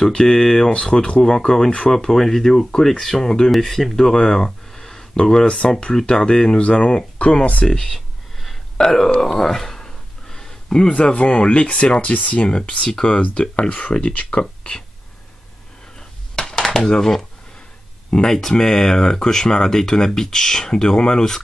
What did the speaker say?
Ok, on se retrouve encore une fois pour une vidéo collection de mes films d'horreur. Donc voilà, sans plus tarder, nous allons commencer. Alors, nous avons l'excellentissime Psychose de Alfred Hitchcock. Nous avons Nightmare, Cauchemar à Daytona Beach de Romano.